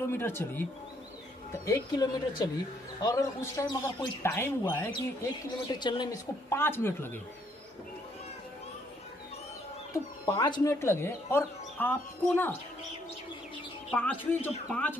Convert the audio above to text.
Kilometre चली तो 1 kilometre चली, और अगर उस टाइम अगर कोई टाइम हुआ है कि 1 किलोमीटर चलने में इसको 5 मिनट लगे, तो 5 मिनट लगे और आपको ना पांचवी जो 5।